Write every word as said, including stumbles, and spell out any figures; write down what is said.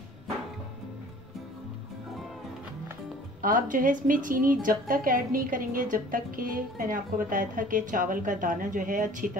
आप जो है इसमें चीनी जब तक ऐड नहीं करेंगे जब तक कि मैंने आपको बताया था कि चावल का दाना जो है अच्छी तरह।